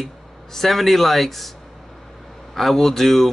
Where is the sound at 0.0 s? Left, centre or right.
Centre.